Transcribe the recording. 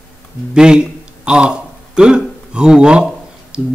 BAE هو.